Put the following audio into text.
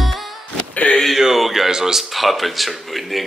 Hey yo guys, what's poppin'? It's your boy Nick.